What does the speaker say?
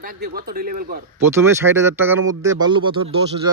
প্রথমে 60,000 টাকার মধ্যে বালু পাথর 10,000।